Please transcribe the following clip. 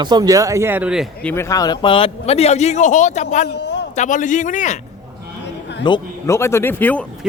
ส้มเยอะไอ้เหี้ยดูดิยิงไม่เข้าเลยเปิดมาเดี่ยวยิงโอ้โหจับบอลจับบอลเลยยิงวะเนี่ย นุกนุกไอ้ตัวนี้ผิว